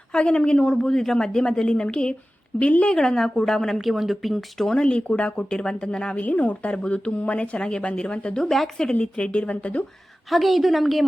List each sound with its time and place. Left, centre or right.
0.1 s a woman's voice: centre
4.8 s a woman's voice: centre
6.1 s a woman's voice: left
8.4 s a woman's voice: centre
9.0 s a woman's voice: left
10.2 s speech: centre